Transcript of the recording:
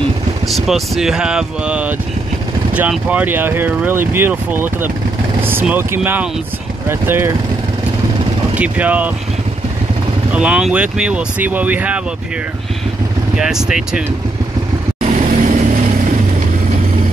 Supposed to have a John Party out here. Really beautiful. Look at the Smoky Mountains right there. I'll keep y'all along with me. We'll see what we have up here. You guys stay tuned.